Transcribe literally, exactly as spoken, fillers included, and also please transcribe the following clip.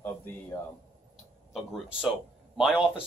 of the, um, the group. So my office.